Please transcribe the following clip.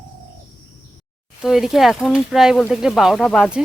তো এদিকে এখন প্রায় বলতে গেলে 12টা বাজে।